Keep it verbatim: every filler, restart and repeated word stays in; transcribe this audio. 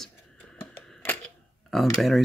Uh, batteries.